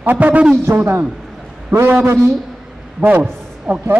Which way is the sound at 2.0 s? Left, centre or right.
Right.